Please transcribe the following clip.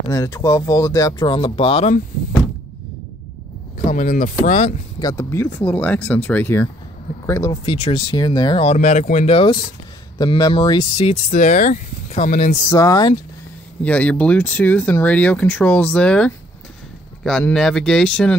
And then a 12-volt adapter on the bottom. Coming in the front, got the beautiful little accents right here. Great little features here and there. Automatic windows, the memory seats there. Coming inside, you got your Bluetooth and radio controls there. Got navigation.